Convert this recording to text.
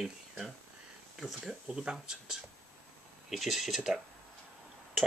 Here, you'll forget all about it. She said that.